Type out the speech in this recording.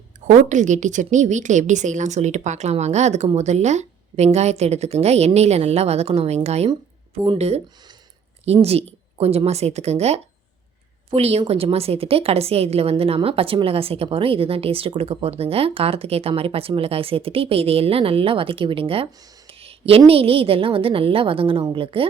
Hotel கெட்டி சட்னி வீட்டில் எப்படி செய்யலாம்னு சொல்லிட்டு பார்க்கலாம் வாங்க. அதுக்கு முதல்ல வெங்காயத்தை எடுத்துக்கோங்க. எண்ணெயில் நல்லா வதக்கணும். வெங்காயம், பூண்டு, இஞ்சி கொஞ்சமாக சேர்த்துக்குங்க. புளியும் கொஞ்சமாக சேர்த்துட்டு கடைசியாக இதில் வந்து நாம் பச்சை மிளகாய் சேர்க்க போகிறோம். இதுதான் டேஸ்ட்டு கொடுக்க போகிறதுங்க. காரத்துக்கு ஏற்ற மாதிரி பச்சை மிளகாய் சேர்த்துட்டு இப்போ இதையெல்லாம் நல்லா வதக்கி விடுங்க. எண்ணெயிலே இதெல்லாம் வந்து நல்லா வதங்கணும் உங்களுக்கு.